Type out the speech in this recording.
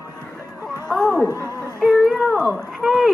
Oh, Ariel, hey!